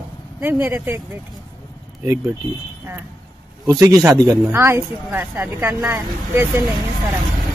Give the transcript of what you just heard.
नहीं, मेरे तो एक बेटी। एक बेटी है। हाँ। उसी की शादी करना है? हाँ, इसी को शादी करना है, पैसे नहीं है सर।